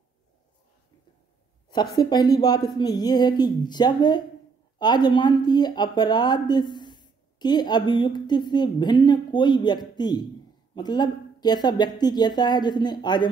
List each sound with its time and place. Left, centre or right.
1.7 s speech: centre